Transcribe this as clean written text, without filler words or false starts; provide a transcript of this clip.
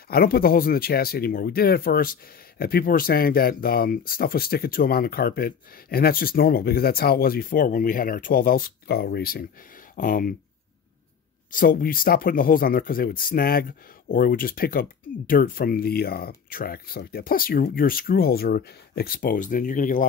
I don't put the holes in the chassis anymore. We did it at first, and people were saying that stuff was sticking to them on the carpet, and that's just normal because that's how it was before when we had our 12L racing. So we stopped putting the holes on there because they would snag or it would just pick up dirt from the track. Stuff like that. Plus, your screw holes are exposed, and you're going to get a lot